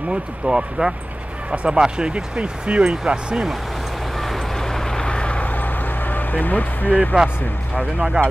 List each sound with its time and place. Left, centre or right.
0.1 s speech: centre
4.2 s vehicle: centre; by 7.0 s left
7.7 s speech: centre